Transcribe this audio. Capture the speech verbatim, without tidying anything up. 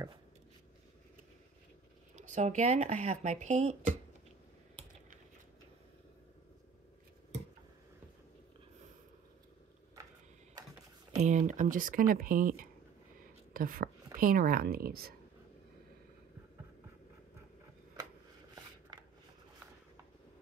So again, I have my paint, and I'm just gonna paint the fr- paint around these.